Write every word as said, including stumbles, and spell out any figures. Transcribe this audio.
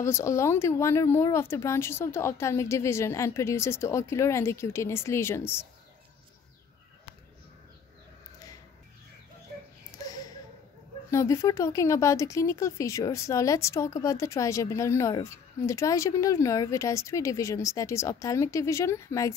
Along the one or more of the branches of the ophthalmic division and produces the ocular and the cutaneous lesions. Now, before talking about the clinical features, now let's talk about the trigeminal nerve. The trigeminal nerve, it has three divisions, that is ophthalmic division, maxillary